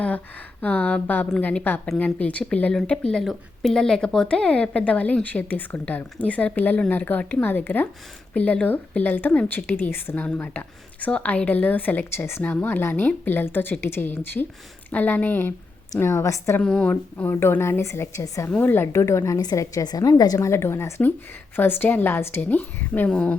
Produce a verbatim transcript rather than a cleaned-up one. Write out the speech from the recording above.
బాబుని కానీ పాపని కానీ పిలిచి, పిల్లలు ఉంటే పిల్లలు, పిల్లలు లేకపోతే పెద్దవాళ్ళు ఇనిషియేట్ తీసుకుంటారు. ఈసారి పిల్లలు ఉన్నారు కాబట్టి మా దగ్గర పిల్లలు పిల్లలతో మేము చిట్టి తీస్తున్నాం అనమాట. So Idol select చేసినాము. అలానే పిల్లలతో చిట్టి చేయించి, అలానే వస్త్రము డోనాని సెలెక్ట్ చేసాము, లడ్డు డోనాని సెలెక్ట్ చేసాము, and గజమాల డోనాస్ని first day and last డేని మేము.